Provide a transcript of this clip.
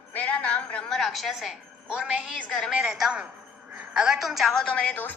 मेरा नाम ब्रह्म राक्षस है और मैं ही इस घर में रहता हूँ। अगर तुम चाहो तो मेरे दोस्त।